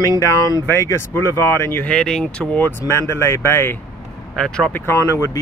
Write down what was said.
Coming down Vegas Boulevard and you're heading towards Mandalay Bay, Tropicana would be